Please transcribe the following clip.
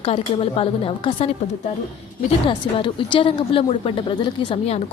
కార్యక్రమాలు పాల్గొనే అవకాశాన్ని పొందుతారు. మిథున రాశివారు విద్యారంగంలో ముడిపడ్డ ప్రజలకు ఈ సమయం.